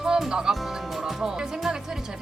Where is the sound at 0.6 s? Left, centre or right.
Centre.